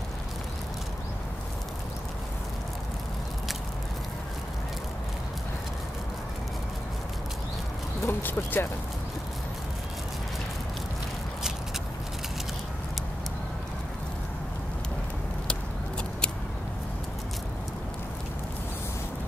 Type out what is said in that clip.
너무 귀엽지 않아?